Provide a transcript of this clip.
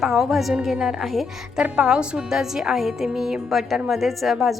पाव भाजून घेणार आहे. तर पावसुद्धा जे आहे ते मी बटरमध्येच भाजून.